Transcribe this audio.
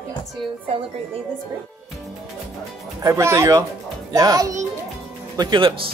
To celebrate Layla's birthday. Happy birthday, girl. Yeah. Lick your lips.